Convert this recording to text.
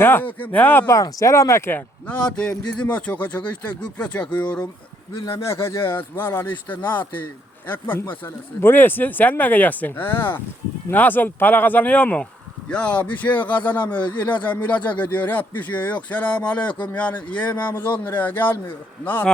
Ne yapan? Selam eken. Ne yapayım, dizime çoka çok işte gübre çakıyorum. Bilmem ekeceğiz falan işte ne yapayım. Ekmek meselesi. Buraya sen mi ekeceksin? He. Nasıl para kazanıyor mu? Ya bir şey kazanamıyoruz. İlaca milaca gidiyor. Hep bir şey yok. Selam aleyküm yani yemeğimiz 10 liraya gelmiyor. Ne.